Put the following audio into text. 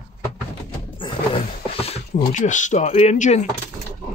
And then we'll just start the engine.